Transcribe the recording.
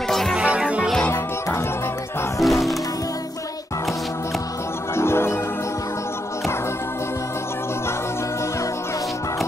Put your hands in the air.